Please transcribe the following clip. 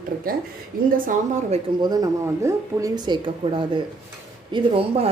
இருக்கேன். இந்த சாம்பார் வைக்கும்போது நம்ம வந்து புளி சேர்க்கக்கூடாது. இது ரொம்ப